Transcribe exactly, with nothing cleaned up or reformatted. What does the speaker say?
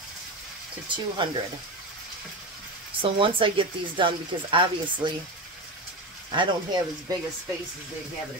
To two hundred. So once I get these done, because obviously I don't have as big a space as they'd have at a